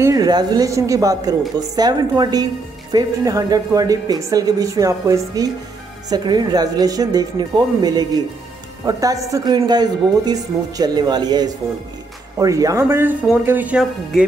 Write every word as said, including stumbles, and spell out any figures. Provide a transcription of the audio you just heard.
Resolution की बात करूं तो seven twenty fifteen hundred twenty pixel के बीच में आपको इसकी स्क्रीन रेजोल्यूशन देखने को मिलेगी और touch screen guys बहुत ही स्मूथ चलने वाली है इस फ़ोन की। और यहाँ पर इस फ़ोन के बीच में आप गेम।